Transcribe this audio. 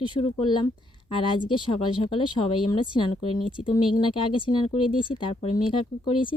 শুরু করলাম। আর আজকে সকাল সকালে সবাই আমরা স্নান করে নিয়েছি। তো মেঘনাকে আগে স্নান করে দিয়েছি, তারপরে মেঘাকে করিয়েছি,